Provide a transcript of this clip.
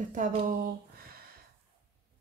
Estado.